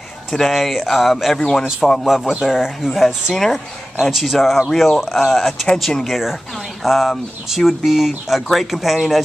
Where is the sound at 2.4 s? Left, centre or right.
Centre.